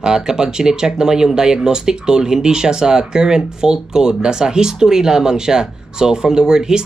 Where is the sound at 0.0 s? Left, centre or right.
Centre.